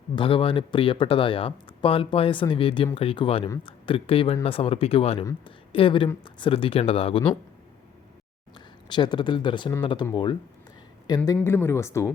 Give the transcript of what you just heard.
ഭഗവാന് പ്രിയപ്പെട്ടതായ പാൽപ്പായസ നിവേദ്യം കഴിക്കുവാനും തൃക്കൈവെണ്ണ സമർപ്പിക്കുവാനും ഏവരും ശ്രദ്ധിക്കേണ്ടതാകുന്നു. ക്ഷേത്രത്തിൽ ദർശനം നടത്തുമ്പോൾ എന്തെങ്കിലും ഒരു വസ്തു